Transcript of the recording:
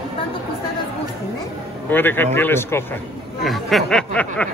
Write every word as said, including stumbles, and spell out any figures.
Tanto que ustedes gusten, ¿eh? Voy a dejar que él escoja.